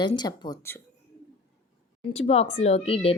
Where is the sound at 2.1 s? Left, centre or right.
Left.